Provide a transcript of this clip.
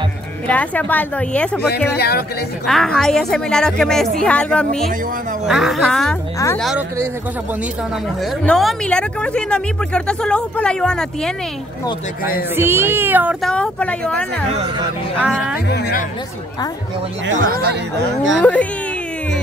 Gracias, Baldo. ¿Y eso? Porque milagro que le dice. Ajá, y ese milagro que me decís algo a mí. Ajá. Milagro que le dice cosas bonitas a una mujer. No, milagro que me lo estoy diciendo a mí, porque ahorita solo ojos para la Joana tiene. No te creo. Sí, ahorita ojos para la Joana. Ah. Mira, Ah. Qué bonita. Uy.